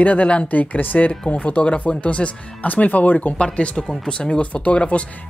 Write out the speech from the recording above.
Adelante y crecer como fotógrafo, entonces hazme el favor y comparte esto con tus amigos fotógrafos.